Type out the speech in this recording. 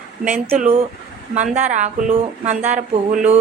మెంతులు, మందార ఆకులు, మందార పువ్వులు.